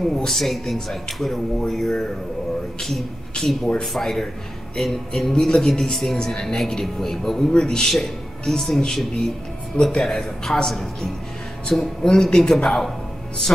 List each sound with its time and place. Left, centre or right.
0.3 s speech: centre
7.9 s speech: centre
10.0 s speech: centre